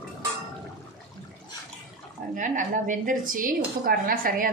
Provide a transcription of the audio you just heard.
பாருங்க, நல்லா வெந்துருச்சு. உப்பு காரம்லாம் சரியாக.